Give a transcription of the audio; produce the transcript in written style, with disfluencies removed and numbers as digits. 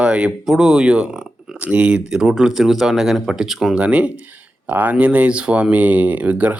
ఎప్పుడు ఈ రూట్లో తిరుగుతూ ఉన్నా కానీ పట్టించుకోం, కానీ ఆంజనేయ స్వామి విగ్రహం.